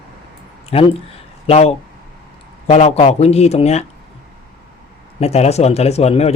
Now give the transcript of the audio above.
งั้น เรา พอเรากรอกพื้นที่ตรงเนี้ย ในแต่ละส่วนแต่ละส่วนไม่ว่า